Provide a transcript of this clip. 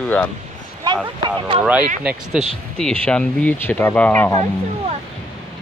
And right next to Station Beach, it have a